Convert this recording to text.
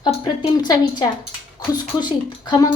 अप्रतिम चवीच्या खुसखुशीत खमंग.